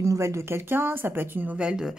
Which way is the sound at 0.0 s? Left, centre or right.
Right.